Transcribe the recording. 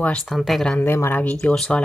Bastante grande, maravilloso.